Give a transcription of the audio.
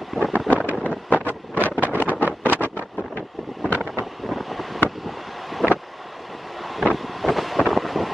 (no speech)